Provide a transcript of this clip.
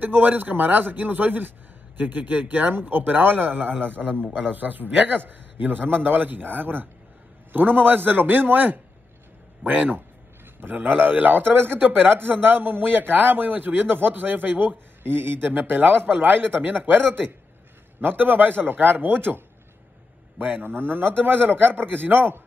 Tengo varios camaradas aquí en los Oilfields que han operado a sus viejas y los han mandado a la chingada, güey. Tú no me vas a hacer lo mismo, ¿eh? Bueno, la otra vez que te operaste andabas muy, muy acá, muy, muy subiendo fotos ahí en Facebook y te me pelabas para el baile también, acuérdate. No te me vayas a alocar mucho. Bueno, no te vayas a alocar porque si no,